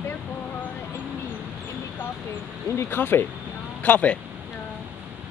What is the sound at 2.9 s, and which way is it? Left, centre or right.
Speech, left.